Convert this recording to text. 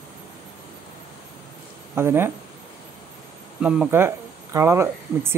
അതിന് നമുക്ക് colour mix.